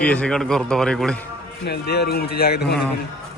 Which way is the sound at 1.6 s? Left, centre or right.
Left.